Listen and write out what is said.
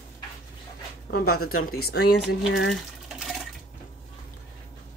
I'm about to dump these onions in here.